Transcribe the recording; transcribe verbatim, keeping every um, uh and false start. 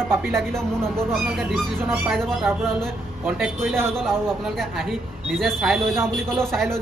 পাপি লাগিলেও মোৰ নম্বৰটো আপোনালোকে ডিছক্ৰিপশ্যনত পাই যাব, তাৰ পৰা লৈ কণ্টেক্ট কৰিলে হৈ গ'ল। আৰু আপোনালোকে আহি নিজে চাই লৈ যাওঁ বুলি ক'লেও চাই লৈ।